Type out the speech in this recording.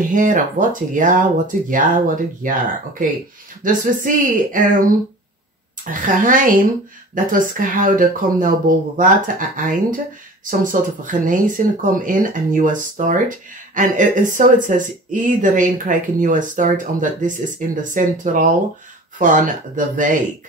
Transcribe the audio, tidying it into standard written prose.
Heren, wat een jaar, wat een jaar, wat een jaar. Oké, dus we zien een geheim dat was gehouden, komt nou boven water, een eind. Some sort of a genezing come in, een nieuwe start. En het is zo, het says, iedereen krijgt een nieuwe start, omdat dit is in de centraal van de week.